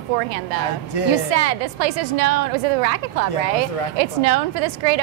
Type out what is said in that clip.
Beforehand, though. I did. You said this place is known, was it the Racquet Club, right? Yeah, it was the Racquet Club. It's known for this great